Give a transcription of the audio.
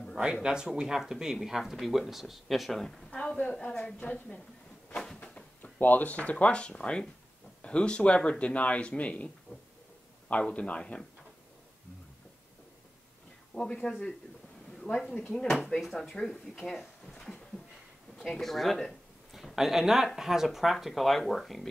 Right? That's what we have to be. We have to be witnesses. Yes, Charlene? How about at our judgment? Well, this is the question, right? Whosoever denies me, I will deny him. Well, because life in the kingdom is based on truth. You can't get around it. And that has a practical outworking.